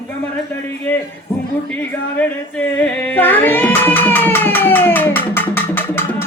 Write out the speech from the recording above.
மரத்தடிகே பூங்குட்டி காவெடுத்து. சாமி.